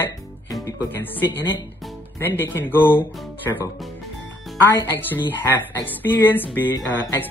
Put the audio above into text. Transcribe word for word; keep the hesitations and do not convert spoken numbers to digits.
And people can sit in it, then they can go travel. I actually have experienced be, uh,